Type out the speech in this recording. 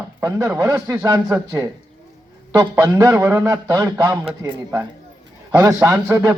15 વર્ષથી સાંસદ છે, તો 15 વર્ષના 3 કામ નથી એની પાસે. હવે સાંસદે